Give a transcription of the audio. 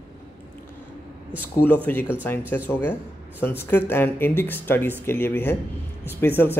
School of physical sciences हो गया, Sanskrit and Indic studies के लिए भी है, स्पेशल।